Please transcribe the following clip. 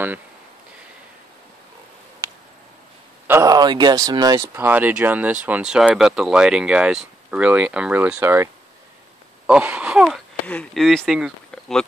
Oh, we got some nice pottage on this one. Sorry about the lighting, guys. Really, I'm really sorry. Oh, these things look